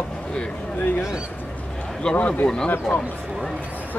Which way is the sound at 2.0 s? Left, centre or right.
Centre.